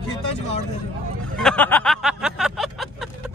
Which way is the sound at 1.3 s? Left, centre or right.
Centre.